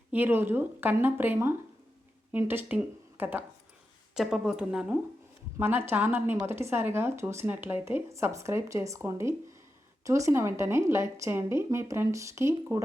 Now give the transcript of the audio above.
ఈరోజు కన్న ప్రేమ ఇంట్రెస్టింగ్ కథ చెప్పబోతున్నాను. మన ఛానల్ని మొదటిసారిగా చూసినట్లయితే సబ్స్క్రైబ్ చేసుకోండి. చూసిన వెంటనే లైక్ చేయండి. మీ ఫ్రెండ్స్కి కూడా.